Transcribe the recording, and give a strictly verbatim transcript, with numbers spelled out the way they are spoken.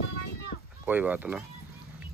कोई बात ना।